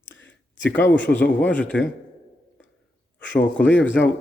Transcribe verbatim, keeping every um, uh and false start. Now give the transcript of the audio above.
Цікаво, що зауважити, що коли я взяв